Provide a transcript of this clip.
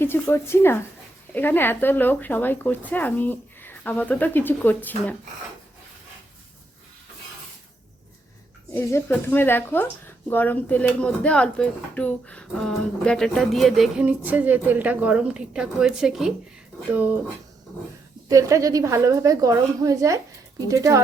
কিছু করছি না, এখানে এত লোক সবাই করছে, আমি আপাতত কিছু করছি না। এই যে প্রথমে দেখো গরম তেলের মধ্যে অল্প একটু ব্যাটারটা দিয়ে দেখে নিচ্ছে যে তেলটা গরম ঠিকঠাক হয়েছে কি। তো তেলটা যদি ভালোভাবে গরম হয়ে যায় পিঠেটা।